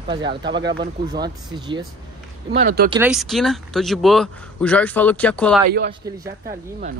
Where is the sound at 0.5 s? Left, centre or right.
Right.